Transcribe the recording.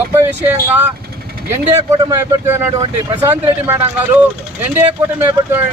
గొప్ప విషయంగా ఎన్డీఏ కూటమి అభ్యర్థి అయినటువంటి ప్రశాంత్ రెడ్డి మేడం గారు, ఎన్డీఏ కూటమి అభ్యర్థి.